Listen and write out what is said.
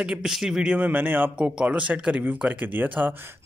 कि पिछली वीडियो में मैंने आपको कॉलर सेट का रिव्यू करके दिया था।